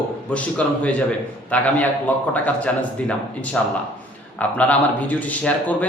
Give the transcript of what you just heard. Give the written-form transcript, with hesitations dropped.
বশীকরণ হয়ে যাবে। তাকে আমি 1 লক্ষ টাকার চ্যালেঞ্জ দিলাম ইনশাআল্লাহ। আপনারা আমার ভিডিওটি শেয়ার করবেন।